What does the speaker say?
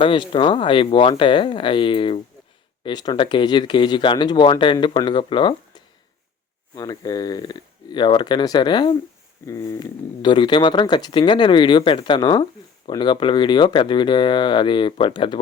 ఇష్టం. అవి బాగుంటాయి, అవి టేస్ట్ ఉంటాయి. కేజీ కేజీ కాడ నుంచి బాగుంటాయండి పండుగప్పలు. మనకి ఎవరికైనా సరే దొరికితే మాత్రం ఖచ్చితంగా నేను వీడియో పెడతాను. పండుగప్పల వీడియో, పెద్ద వీడియో, అది పెద్ద.